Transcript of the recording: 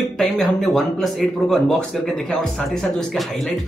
Time में हमने OnePlus 8 Pro को अनबॉक्स करके देखा और साथ ही साथ जो इसके हाईलाइट।